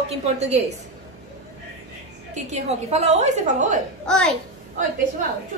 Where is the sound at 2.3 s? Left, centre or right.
Right.